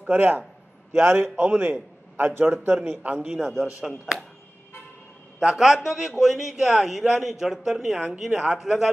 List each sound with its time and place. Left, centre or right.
0.0 s a man's voice: right
0.9 s a man's voice: right
3.3 s a man's voice: centre
5.4 s a man's voice: centre